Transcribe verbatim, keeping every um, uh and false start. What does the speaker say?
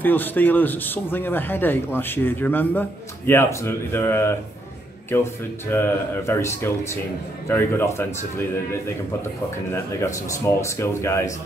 Steelers something of a headache last year, do you remember? Yeah, absolutely. They're uh, Guildford uh, are a very skilled team, very good offensively. They, they, they can put the puck in the net. They got some small skilled guys.